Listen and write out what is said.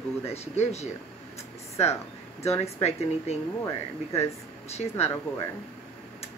Boo that she gives you. So don't expect anything more because she's not a whore.